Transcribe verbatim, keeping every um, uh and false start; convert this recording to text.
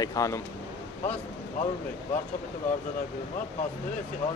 Եք հանում։ Փաստ հարյուր մեկ, վարչապետը արձանագրում է, փաստերը, էսի։